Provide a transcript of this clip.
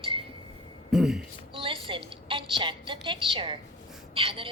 Listen and check the picture. 단어를.